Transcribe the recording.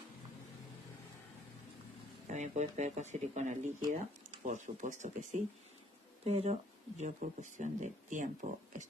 También puedes pegar con silicona líquida, por supuesto que sí, pero yo por cuestión de tiempo estoy